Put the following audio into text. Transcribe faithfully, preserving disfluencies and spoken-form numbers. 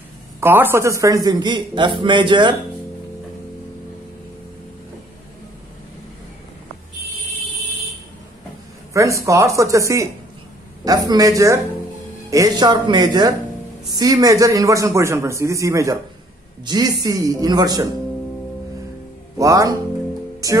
Chords వచ్చేసి friends దీనికి F major, friends cards వచ్చేసి F major, A sharp major, C major inversion position friends. ఇది C major, G C inversion, one two.